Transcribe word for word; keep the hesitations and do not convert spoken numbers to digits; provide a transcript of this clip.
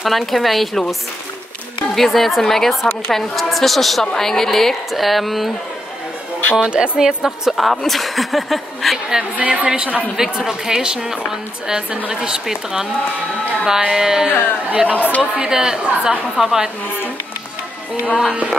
Und dann können wir eigentlich los. Wir sind jetzt in Maggis, haben einen kleinen Zwischenstopp eingelegt ähm, und essen jetzt noch zu Abend. Wir sind jetzt nämlich schon auf dem Weg zur Location und äh, sind richtig spät dran, weil wir noch so viele Sachen vorbereiten mussten. Und